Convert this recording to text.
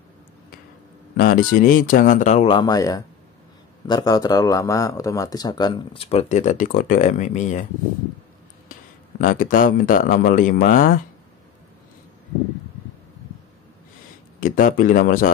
Nah, di sini jangan terlalu lama ya. Ntar kalau terlalu lama otomatis akan seperti tadi kode MMI ya. Nah, kita minta nomor 5. Kita pilih nomor 1.